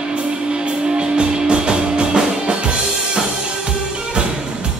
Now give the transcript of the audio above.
(no speech)